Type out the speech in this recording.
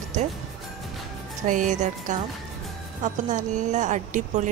Fry ചെയ്തെടുക്കാം. അപ്പോൾ നല്ല അടിപൊളി.